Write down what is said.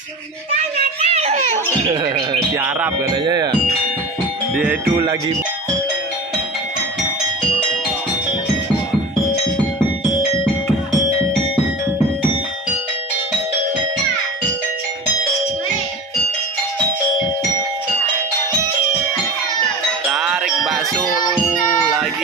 Tiarap katanya ya. Dia itu lagi. Tarik bakso lagi.